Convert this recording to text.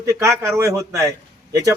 ते का कारवाई होत नाही याच्या?